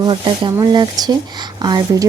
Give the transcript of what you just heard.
ঘরটা কেমন লাগছে। আর ভিডিও।